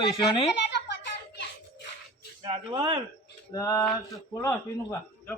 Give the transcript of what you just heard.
પૈસો નહીં. આગેવાન. 10 બોલો ટીનુભા.